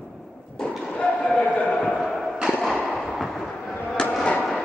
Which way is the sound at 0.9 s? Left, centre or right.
Centre.